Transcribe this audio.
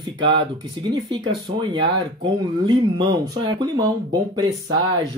Que significa sonhar com limão. Sonhar com limão, bom presságio.